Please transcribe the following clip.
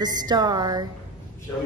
The star.